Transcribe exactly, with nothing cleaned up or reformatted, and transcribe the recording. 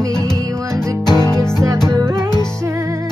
Me one degree of separation.